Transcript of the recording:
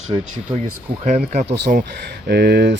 To jest kuchenka, to są